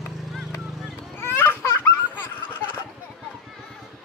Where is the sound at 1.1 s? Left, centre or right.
Left.